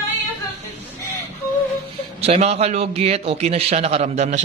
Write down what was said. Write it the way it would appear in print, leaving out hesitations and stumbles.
So yung mga kalugit, okay na siya, nakaramdam na siya.